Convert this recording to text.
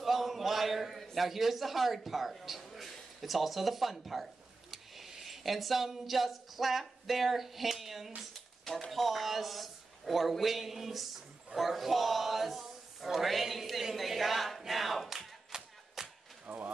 Phone wire. Now here's the hard part. It's also the fun part. And some just clap their hands or paws or wings or claws or anything they got now. Oh, wow.